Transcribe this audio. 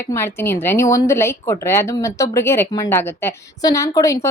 ಮಾಡ್ತೀನಿ ಅಂದರೆ, ನೀವು ಒಂದು ಲೈಕ್ ಕೊಟ್ಟರೆ ಅದು ಮತ್ತೊಬ್ಬರಿಗೆ ರೆಕಮೆಂಡ್ ಆಗುತ್ತೆ. ಸೊ ನಾನು ಕೊಡೋ.